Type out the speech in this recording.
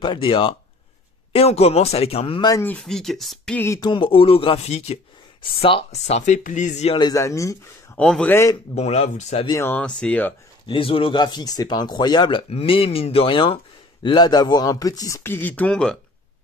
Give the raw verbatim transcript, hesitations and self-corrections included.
Paldea. Et on commence avec un magnifique Spiritomb holographique. Ça, ça fait plaisir les amis. En vrai, bon là, vous le savez, hein, c'est euh, les holographiques, c'est pas incroyable. Mais mine de rien, là d'avoir un petit Spiritomb,